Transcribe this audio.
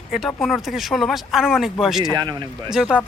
এটা 15 থেকে 16 মাস আনুমানিক বয়সটা। জি, আনুমানিক বয়স। যেহেতু।